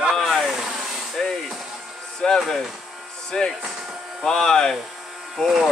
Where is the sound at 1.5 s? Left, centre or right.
Centre.